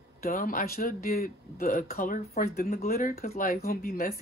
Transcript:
Dumb. I should have did the color first, then the glitter, because like it's gonna be messy.